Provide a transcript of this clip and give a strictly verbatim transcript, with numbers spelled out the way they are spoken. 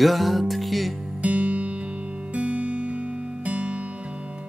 Загадки.